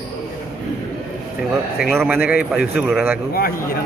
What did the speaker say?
Sing loro mainnya kayak Pak Yusuf lho rasaku. Wah iya.